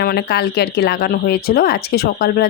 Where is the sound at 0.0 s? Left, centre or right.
Left.